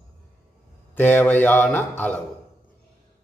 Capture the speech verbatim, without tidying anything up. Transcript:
தேவையான அளவு.